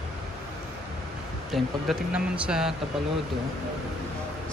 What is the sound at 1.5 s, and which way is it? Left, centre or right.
Speech, centre.